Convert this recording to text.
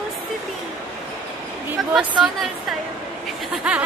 City. Digos City. McDonald's tayo.